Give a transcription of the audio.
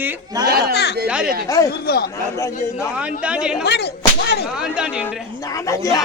யார் அது? நான் தாண்டி என்ன? நான் தாண்டி என்றேன்.